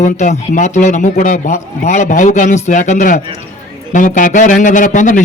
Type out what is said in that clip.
ಅಂತ ಮಾತುಗಳು ನಮಗೂ ಕೂಡ ಬಹಳ ಭಾವುಕ ಅನಿಸ್ತು. ಯಾಕಂದ್ರ ನಮ್ಮ ಕಾಕಾವ್ರು ಹೆಂಗದಾರಪ್ಪ ಅಂದ್ರೆ.